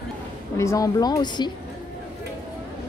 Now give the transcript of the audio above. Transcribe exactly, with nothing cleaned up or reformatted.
On les a en blanc aussi.